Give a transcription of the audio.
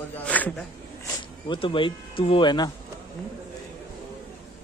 वो तो भाई तू वो है ना।